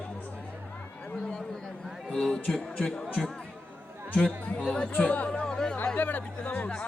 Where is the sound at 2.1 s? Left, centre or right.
Centre.